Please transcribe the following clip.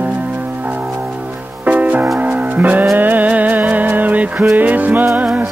Merry Christmas.